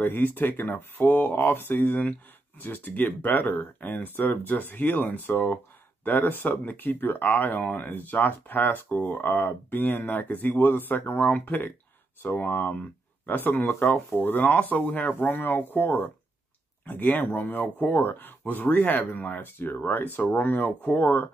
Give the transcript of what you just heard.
He's taking a full off season just to get better and instead of just healing. So that is something to keep your eye on, is Josh Paschal being that, because he was a second round pick. So that's something to look out for. Then also we have Romeo Okwara. Again, Romeo Okwara was rehabbing last year, right? So Romeo Okwara